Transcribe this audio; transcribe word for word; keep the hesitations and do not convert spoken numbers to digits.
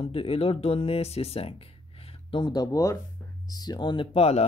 Et l'ordonnée, c'est cinq. Donc d'abord, si on n'est pas là.